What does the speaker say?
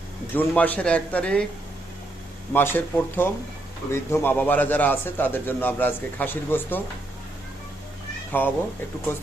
June মাসের 1 তারিখ, মাসের প্রথম, বৃদ্ধ মা বাবারা যারা আছে তাদের জন্য আমরা আজকে খাসির গোস্ত খাওয়াবো। একটু খোঁজ।